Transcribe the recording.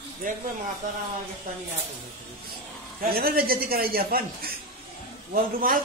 देख बे, माता राम आके तनी आके। ये ना बेइज्जती कराई दी अपन। वो रुमाल।